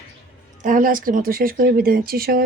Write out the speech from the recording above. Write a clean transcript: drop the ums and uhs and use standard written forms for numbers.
তাহলে আজকের মতো শেষ করে বিদায় নিচ্ছি। সবাই।